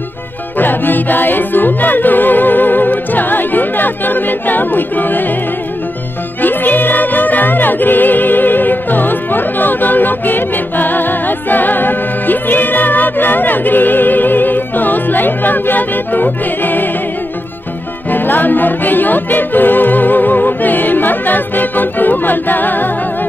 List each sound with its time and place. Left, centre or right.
0.6 s music: left
6.4 s music: left
18.1 s music: left